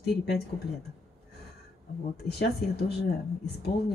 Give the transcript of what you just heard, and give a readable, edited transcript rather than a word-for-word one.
4-5 куплетов. Вот. И сейчас я тоже исполню.